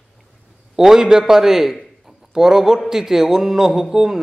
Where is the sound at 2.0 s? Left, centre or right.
Centre.